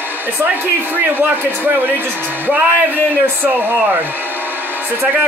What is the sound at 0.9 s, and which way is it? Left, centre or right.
Speech, right.